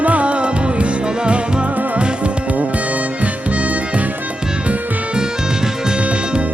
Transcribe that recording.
Bu iş olamaz.